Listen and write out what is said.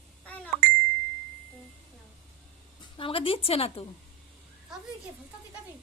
আমাকে দিচ্ছে না তো। তাড়াতাড়ি খেয়ে ফেল, তাড়াতাড়ি তাড়াতাড়ি।